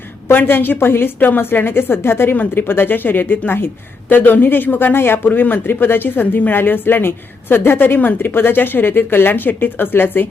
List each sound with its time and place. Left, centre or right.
0.3 s a woman's voice: left